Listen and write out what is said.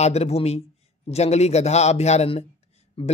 आर्द्रभूमि, जंगली गधा अभ्यारण्य,